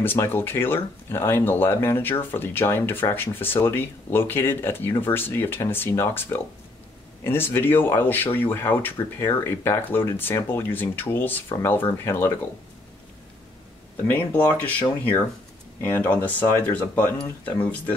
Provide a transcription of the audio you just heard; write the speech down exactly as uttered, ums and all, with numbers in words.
Name is Michael Kaler, and I am the lab manager for the G I M Diffraction Facility located at the University of Tennessee, Knoxville. In this video, I will show you how to prepare a backloaded sample using tools from Malvern Panalytical. The main block is shown here, and on the side there's a button that moves this